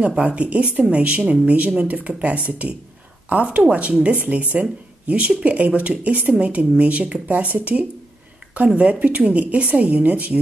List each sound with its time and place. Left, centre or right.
0.0 s speech: right